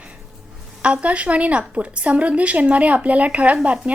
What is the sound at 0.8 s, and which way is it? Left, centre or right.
A woman's voice, right.